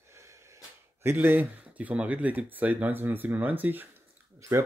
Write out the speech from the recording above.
Ridley, die Firma Ridley gibt es seit 1997.